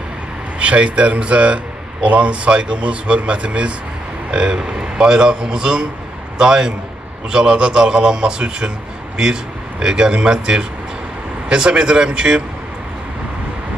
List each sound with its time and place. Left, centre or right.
0.6 s a man's voice: right